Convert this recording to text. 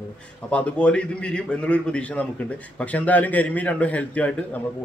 അപ്പോൾ അതുപോലെ ഇതും വിരിയും എന്നുള്ളൊരു പ്രതീക്ഷ നമുക്കുണ്ട്. പക്ഷെ എന്തായാലും കരിമീൻ രണ്ടും ഹെൽത്തി ആയിട്ട് നമ്മുടെ കൂടെ.